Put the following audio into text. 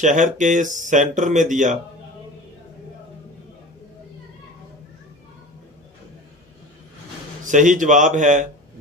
शहर के सेंटर में दिया? सही जवाब है।